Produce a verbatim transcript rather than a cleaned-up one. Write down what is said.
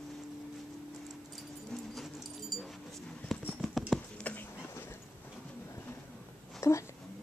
Come on.